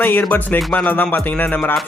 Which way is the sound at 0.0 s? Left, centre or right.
Left.